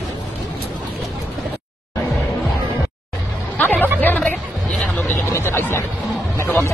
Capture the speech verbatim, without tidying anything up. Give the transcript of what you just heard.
ये है हम लोग Adventure Iceland metro.